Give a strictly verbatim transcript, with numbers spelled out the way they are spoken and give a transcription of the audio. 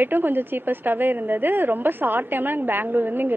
ரேட்டும் கொஞ்சம் சீப்பஸ்ட்டாகவே இருந்தது. ரொம்ப ஷார்ட் டைமில் நாங்கள் பெங்களூர்லேருந்து இங்கே.